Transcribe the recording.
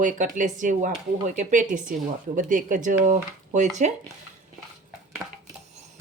હોય, કટલેસ જેવું આપવું હોય કે પેટીસ જેવું આપવું, બધે એક જ હોય છે.